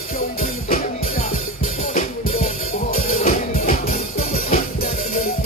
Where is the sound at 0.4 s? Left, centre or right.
Left.